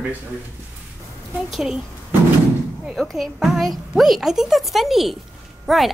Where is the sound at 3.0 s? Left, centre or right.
Centre.